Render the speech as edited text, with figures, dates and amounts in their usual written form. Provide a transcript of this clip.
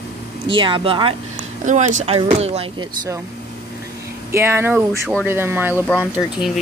Yeah, but otherwise I really like it, so. Yeah, I know it was shorter than my LeBron 13 video.